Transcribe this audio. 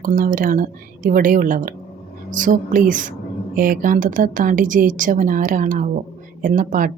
ക്കുന്നവരാണ് ഇവിടെയുള്ളവർ. So please, ഏകാന്തത താണ്ടി ജയിച്ചവനാരാണാവോ എന്ന പാട്ട്.